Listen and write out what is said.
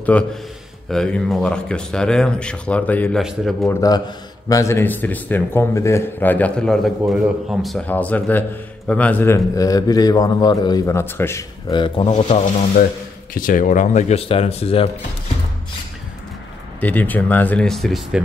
Ümumi olaraq göstərim. İşıqlar da yerləşdirib orada. Mənzilin istilik sistemi kombidir, radiatorlar da qoyulub, hamısı hazırdır. Və mənzilin bir eyvanı var, eyvana çıxış qonaq otağındandır. Keçək oranı da göstərim sizə. Dediyim kimi mənzilin istilik sistemi.